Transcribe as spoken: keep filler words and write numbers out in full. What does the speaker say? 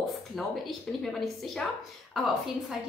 Glaube ich, bin ich mir aber nicht sicher. Aber auf jeden Fall.